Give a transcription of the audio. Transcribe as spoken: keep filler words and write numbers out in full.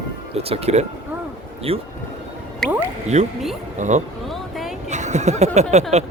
여차키레? 어. You? 어? You? Me? 어. Oh, thank you.